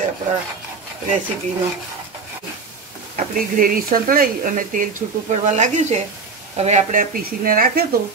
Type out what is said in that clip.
આપણા રેસીપીનો. આપણી ગ્રેવી સંતળાઈ અને તેલ છૂટું પડવા લાગ્યું છે. હવે આપણે આ પીસીને રાખ્યો તો.